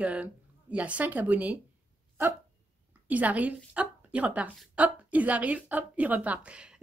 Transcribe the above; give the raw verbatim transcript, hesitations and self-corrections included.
Euh, il y a cinq abonnés, hop, ils arrivent, hop, ils repartent, hop, ils arrivent, hop, ils repartent.